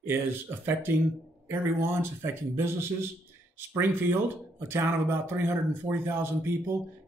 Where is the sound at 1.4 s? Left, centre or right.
Right.